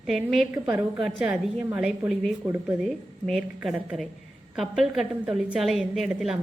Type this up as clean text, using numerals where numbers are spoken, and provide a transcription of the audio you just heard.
தென்மேற்கு பருவக்காற்று அதிக மழைப்பொழிவை கொடுப்பது மேற்கு கடற்கரை. கப்பல் கட்டும் தொழிற்சாலை எந்த இடத்தில்?